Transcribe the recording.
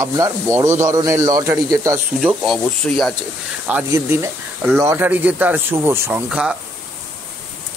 আপনার বড় ধরনের লটারি জেতার সুযোগ অবশ্যই আছে আজকের দিনে। লটারি জেতার শুভ সংখ্যা।